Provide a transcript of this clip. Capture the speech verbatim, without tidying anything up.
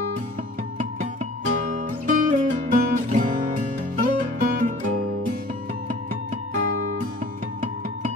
(no speech)